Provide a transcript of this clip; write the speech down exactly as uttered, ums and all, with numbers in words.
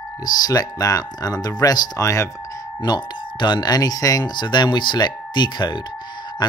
You select that, and the rest I have not done anything. So then we select decode. And